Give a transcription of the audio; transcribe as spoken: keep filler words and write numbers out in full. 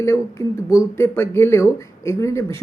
গেলেও কিন্তু বলতে গেলেও এগুলি নিয়ে।